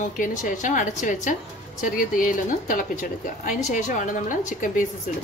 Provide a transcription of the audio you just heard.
നോക്കിയതിന് ശേഷം അടച്ചു വെച്ച് ചെറിയ തീയിലൊന്ന് തിളപ്പിച്ചെടുക്കുക. അതിന് ശേഷമാണ് നമ്മൾ ചിക്കൻ പീസസ് ഇടുന്നത്.